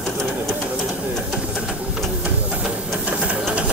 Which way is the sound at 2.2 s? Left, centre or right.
Centre.